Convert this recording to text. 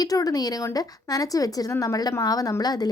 beetroot നീരും കൊണ്ട് നനച്ച് വെച്ചിരുന്ന നമ്മളുടെ മാവ് നമ്മൾ അതിലേക്ക്